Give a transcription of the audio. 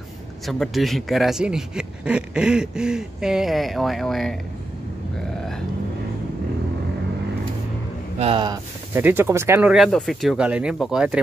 Sempet di garasi ini. Nah, jadi cukup sekian lur ya untuk video kali ini. Pokoknya terima